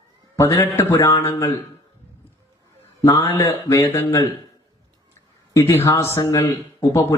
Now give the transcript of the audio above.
18 പുരാണങ്ങൾ, 4 വേദങ്ങൾ, ഇതിഹാസങ്ങൾ,